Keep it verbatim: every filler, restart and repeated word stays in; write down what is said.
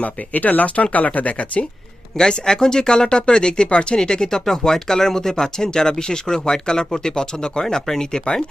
মাপে। এটা last one কালারটা দেখাচ্ছি। গাইস, এখন যে কালারটা আপনারা দেখতে পাচ্ছেন এটা কিন্তু আপনারা হোয়াইট কালারের মধ্যে পাচ্ছেন। যারা বিশেষ করে হোয়াইট কালার পরতে পছন্দ করেন আপনারা নিতে পারেন।